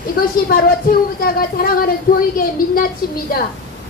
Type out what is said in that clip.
이것이 바로 최 후보자가 자랑하는 교육의 민낯입니다.